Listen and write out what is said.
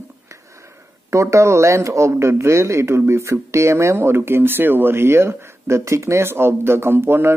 Total length of the drill, it will be 50 mm, or you can see over here the thickness of the component.